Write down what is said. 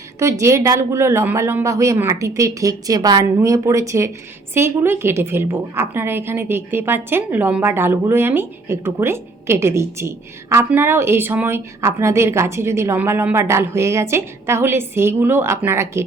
তো যে ডালগুলো লম্বা লম্বা হয়ে মাটিতে ঠেকছে বা নুয়ে পড়েছে সেইগুলোই কেটে ফেলবো। আপনারা এখানে দেখতেই পাচ্ছেন লম্বা ডালগুলোই আমি একটু করে কেটে দিচ্ছি। আপনারাও এই সময় আপনাদের গাছে যদি লম্বা লম্বা ডাল হয়ে গেছে তাহলে সেইগুলো আপনারা কেটে।